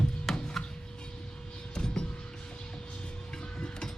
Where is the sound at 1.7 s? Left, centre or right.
Centre.